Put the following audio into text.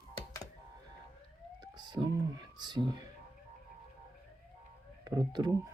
Так само ці протру.